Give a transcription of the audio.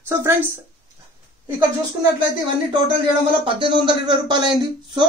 So friends, ఇక్కడ చూసుకున్నట్లయితే ఇవన్నీ టోటల్ చేయడం వల్ల 1820 రూపాయలు అయింది. సో